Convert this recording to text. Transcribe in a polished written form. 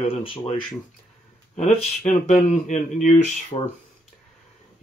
Good insulation. And it's been in use for,